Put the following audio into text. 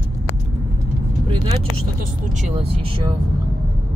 В придачу что-то случилось еще.